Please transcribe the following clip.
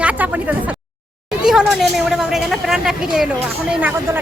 আর চাপানি তোদের সাথে। শান্তি হলো নেমে, ওরে বাবরে, যেন প্রাণটা ফিরে এলো। এখন এই নাগরদোলা।